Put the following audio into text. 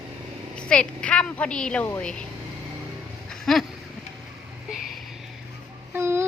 เสร็จค่ำพอดีเลย